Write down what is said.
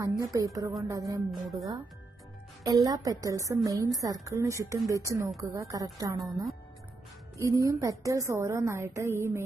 മഞ്ഞ പേപ്പർ കൊണ്ട് അതിനെ മൂടുക. എല്ലാ പെറ്റൽസും മെയിൻ സർക്കിളിന് ചുറ്റും വെച്ച് നോക്കുക കറക്റ്റ് ആണോ എന്ന്. ഇനിയും പെറ്റൽസ് ഓരോന്നായിട്ട് ഈ